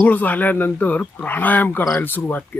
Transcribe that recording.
झाल्यानंतर प्राणायाम करायला सुरुवात केली.